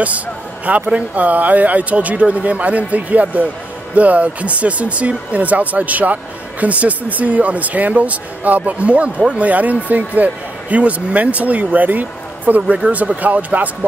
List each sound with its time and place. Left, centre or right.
0.7 s speech: right